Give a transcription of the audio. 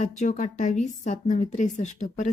7 चौक 28, 7 नवे 63. परत.